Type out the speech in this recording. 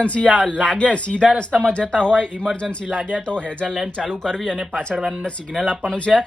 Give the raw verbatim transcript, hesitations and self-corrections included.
Emergency લાગે, સીધા રસ્તામાં જતા હોય, ઇમરજન્સી લાગે તો હેઝાર્ડ લેમ્પ ચાલુ કરવી અને પાછળવાળાને સિગ્નલ આપવાનું છે.